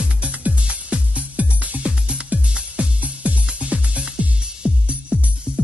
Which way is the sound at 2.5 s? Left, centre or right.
Right.